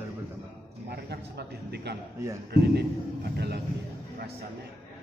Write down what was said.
Hari pertama. Kemarin kan sempat dihentikan. Iya. Dan ini ada lagi rasanya.